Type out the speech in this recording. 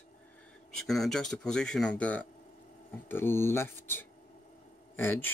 Just going to adjust the position of the left edge.